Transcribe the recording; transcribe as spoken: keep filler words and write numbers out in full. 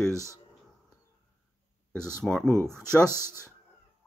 Is, is a smart move. Just